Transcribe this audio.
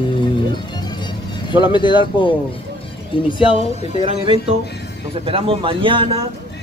Solamente dar por iniciado este gran evento. Los esperamos mañana.